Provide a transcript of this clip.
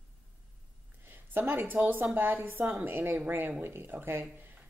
Somebody told somebody something and they ran with it, okay?